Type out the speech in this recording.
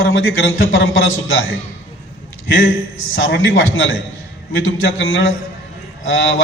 मध्ये ग्रंथ परंपरा सुद्धा आहे. हे सार्वजनिक वाचनालय मी तुमच्या कन्नड.